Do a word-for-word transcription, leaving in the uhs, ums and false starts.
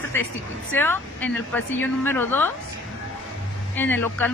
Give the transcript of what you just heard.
Tezicuitzeo, en el pasillo número dos, en el local.